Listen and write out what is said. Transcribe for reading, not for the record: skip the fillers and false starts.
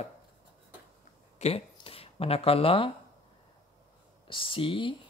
Okey. Manakala C.